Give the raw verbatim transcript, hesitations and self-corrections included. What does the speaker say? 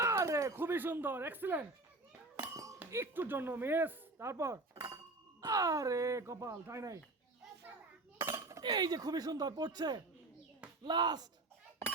আরে খুবই সুন্দর, এক্সিলেন্ট, একটুর জন্য মিস। তারপর আরে কপাল, তাই নাই। এই যে খুবই সুন্দর পড়ছে, লাস্ট।